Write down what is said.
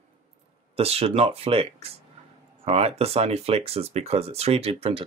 This should not flex. Alright, this only flexes because it's 3D printed.